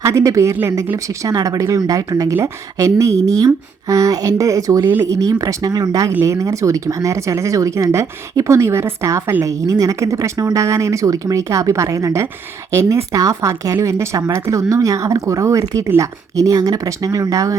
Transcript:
അതിന്റെ പേരിൽ എന്തെങ്കിലും ശിക്ഷാ നടപടികൾ ഉണ്ടായിട്ടുണ്ടെങ്കിൽ എന്നെ ഇനിയും എന്റെ ജോലിയിൽ ഇനിയും പ്രശ്നങ്ങൾ ഉണ്ടാകില്ലേ എന്നിങ്ങനെ ചോദിക്കും. അന്നേരം ജലജ ചോദിക്കുന്നുണ്ട്, ഇപ്പോൾ നീ വേറെ സ്റ്റാഫല്ലേ, ഇനി നിനക്കെന്ത് പ്രശ്നം ഉണ്ടാകാനെന്ന് ചോദിക്കുമ്പോഴേക്കും ആബി പറയുന്നുണ്ട്, എന്നെ സ്റ്റാഫ് ആക്കിയാലും എന്റെ ശമ്പളത്തിലൊന്നും അവൻ കുറവ് വരുത്തിയിട്ടില്ല, ഇനി അങ്ങനെ പ്രശ്നങ്ങൾ ഉണ്ടാകും.